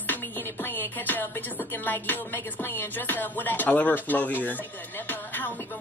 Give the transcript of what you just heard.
I love her flow here.